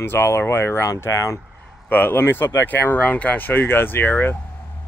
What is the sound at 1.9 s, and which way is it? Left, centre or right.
Speech, left.